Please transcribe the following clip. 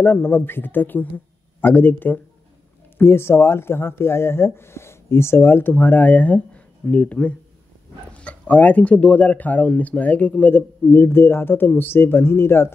ना, नमक भीगता क्यों है? आगे देखते हैं। ये सवाल कहाँ पे आया है? ये सवाल तुम्हारा आया है नीट में, और I think so 2018-19 में आया, क्योंकि मैं जब नीट दे रहा था तो मुझसे बन ही नहीं रहा था।